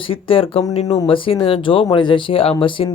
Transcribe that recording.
70 કંપનીનું મશીન જોવા મળી જશે. આ મશીન.